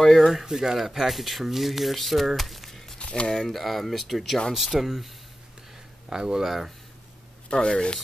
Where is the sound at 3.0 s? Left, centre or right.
Left.